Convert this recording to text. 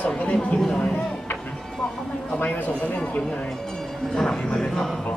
ส่งก็เล่นคิมหน่อย เอาไม้มาส่งก็เล่นคิมหน่อย ข้างหลังมีมาเลยครับ